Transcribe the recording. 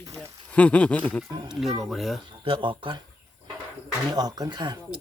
เลือกบอกบ่เถอะ เลือกออกก่อน อันนี้ออกก่อนค่ะ